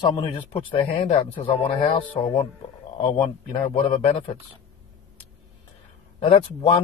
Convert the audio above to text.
Someone who just puts their hand out and says, I want a house, or I want, you know, whatever benefits. Now that's one.